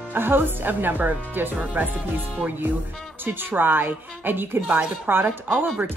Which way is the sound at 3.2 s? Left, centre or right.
Right.